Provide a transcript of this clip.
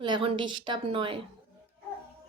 এখন ডিস্টার্ব নয়।